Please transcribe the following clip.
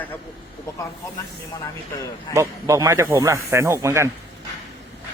ครับอุปกรณ์ครบนะ มีหม้อน้ำมีเตอร์ให้ บอกมาจากผมล่ะ160,000เหมือนกัน